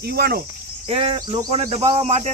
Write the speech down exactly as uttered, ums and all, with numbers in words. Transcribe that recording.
યુવાનો એ લોકોને દબાવવા માટે.